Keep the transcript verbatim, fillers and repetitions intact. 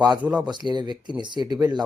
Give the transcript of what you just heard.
बाजूला बसलेल्या व्यक्तीने सीटबेल्ट.